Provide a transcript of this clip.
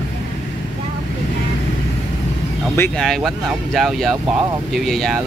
Không biết ai quánh ổng sao giờ ổng bỏ không chịu về nhà luôn.